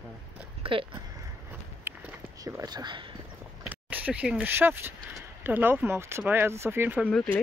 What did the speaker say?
Okay. Hier weiter. Ein Stückchen geschafft. Da laufen auch zwei, also ist auf jeden Fall möglich.